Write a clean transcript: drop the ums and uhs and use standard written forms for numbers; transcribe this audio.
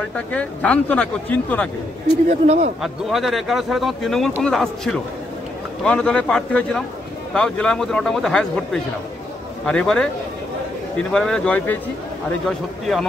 দলটাকে জানতো না কেউ, চিনতো না কেউ। আর 2011 সালে তখন তৃণমূল কংগ্রেস আসছিল, তখন দলে প্রার্থী হয়েছিলাম, তাও জেলার মধ্যে 9টার মধ্যে হায়েস্ট ভোট পেয়েছিলাম। আর এবারে তিনবার এবারে জয় পেয়েছি, আর এই জয় সত্যি আনন্দ।